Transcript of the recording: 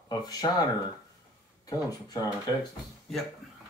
Of Shiner comes from Shiner, Texas. Yep.